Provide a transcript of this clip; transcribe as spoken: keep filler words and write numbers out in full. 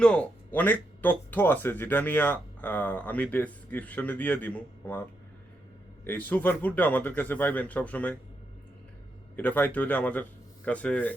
অনেক তথ্য আছে যেটা নিয়ে আমি ডেসক্রিপশনে দিয়ে দিব। আমার এই সুপার ফুডটা আমাদের কাছে পাইবেন সবসময়। এটা পাইতে হলে আমাদের কাছে।